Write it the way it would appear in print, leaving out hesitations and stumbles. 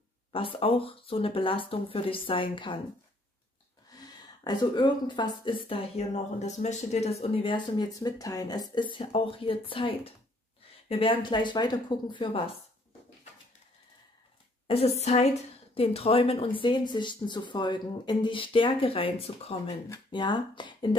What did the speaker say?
Was auch so eine Belastung für dich sein kann. Also irgendwas ist da hier noch und das möchte dir das Universum jetzt mitteilen. Es ist auch hier Zeit. Wir werden gleich weiter gucken, für was. Es ist Zeit, den Träumen und Sehnsüchten zu folgen, in die Stärke reinzukommen, ja, in